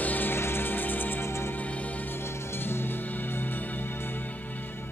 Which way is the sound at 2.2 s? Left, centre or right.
Left.